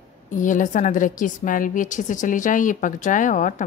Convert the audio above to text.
ये लहसुन अदरक की स्मेल भी अच्छे से चली जाए, ये पक जाए और।